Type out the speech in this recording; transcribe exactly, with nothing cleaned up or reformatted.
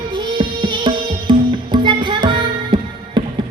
सखमा.